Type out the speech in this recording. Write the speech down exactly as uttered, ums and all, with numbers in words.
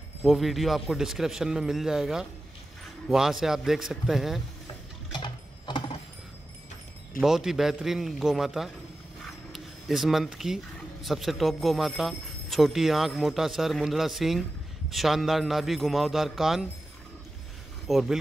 वो वीडियो आपको डिस्क्रिप्शन में मिल जाएगा, वहाँ से आप देख सकते हैं। बहुत ही बेहतरीन गौ माता, इस मंथ की सबसे टॉप गौ माता, छोटी आंख, मोटा सर, मुंदड़ा सींग, शानदार नाभि, घुमावदार कान और बिल्कुल।